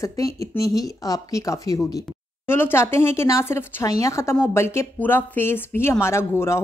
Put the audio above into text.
सकते हैं, इतनी ही आपकी काफ़ी होगी। जो लोग चाहते हैं कि ना सिर्फ छाइयाँ ख़त्म हो बल्कि पूरा फेस भी हमारा गोरा हो।